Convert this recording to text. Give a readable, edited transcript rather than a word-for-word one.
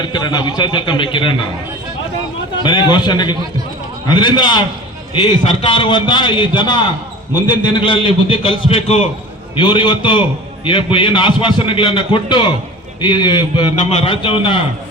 ಇರ್ತೀರಣ್ಣ, ವಿಷಯ ತಿಳ್ಕೊಬೇಕಿರಣ್ಣ, ಬರೀ ಘೋಷಣೆಗೆ. ಅದರಿಂದ ಈ ಸರ್ಕಾರವನ್ನ ಈ ಜನ ಮುಂದಿನ ದಿನಗಳಲ್ಲಿ ಬುದ್ಧಿ ಕಲಿಸ್ಬೇಕು. ಇವರು ಇವತ್ತು ಏನು ಆಶ್ವಾಸನೆಗಳನ್ನ ಕೊಟ್ಟು ಈ ನಮ್ಮ ರಾಜ್ಯವನ್ನ.